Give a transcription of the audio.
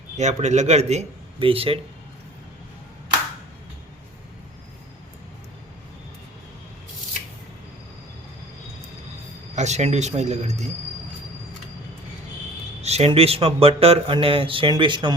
એ આપણે લગાડી દઈએ બે સાઈડ. આ સેન્ડવિચમાં લગાડી દઈએ. સેન્ડવિચમાં બટર અને સેન્ડવિચનો.